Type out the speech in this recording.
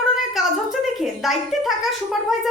কাজ হচ্ছে দেখে দায়িত্বে থাকা সুপারভাইজার।